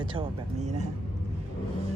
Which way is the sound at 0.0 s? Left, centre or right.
Centre.